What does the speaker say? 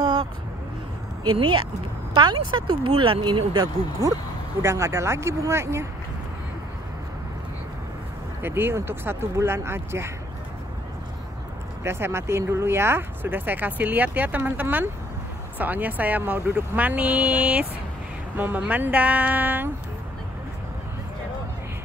Ini paling satu bulan ini udah gugur, udah nggak ada lagi bunganya. Jadi untuk satu bulan aja. Udah saya matiin dulu ya. Sudah saya kasih lihat ya teman-teman. Soalnya saya mau duduk manis, mau memandang.